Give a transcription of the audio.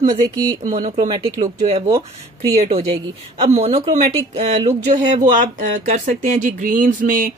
मजे की monochromatic look जो है वो क्रिएट हो जाएगी। अब मोनोक्रोमैटिक लुक जो है वो आप कर सकते हैं जी ग्रीन्स में।